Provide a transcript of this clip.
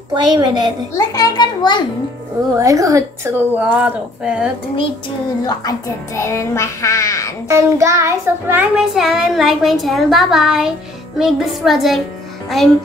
Play with it. Look, I got one. Oh, I got a lot of it. Me too, lot of it in my hand. And guys, subscribe my channel and like my channel. Bye bye. Make this project. I'm.